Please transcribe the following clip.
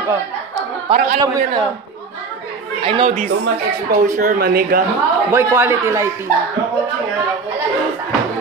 Parang alam mo yun ah. I know this. Too much exposure, maniga. Boy, quality lighting.